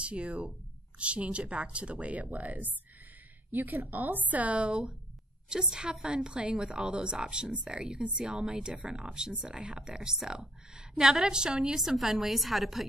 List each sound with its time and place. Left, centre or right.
0.0 s a woman's voice: right
4.3 s speech: right; by 11.8 s centre
11.8 s a woman's voice: centre